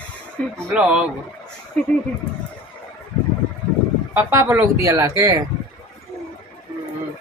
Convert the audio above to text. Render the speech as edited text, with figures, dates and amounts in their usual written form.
Blog पापा blog दिया ला के।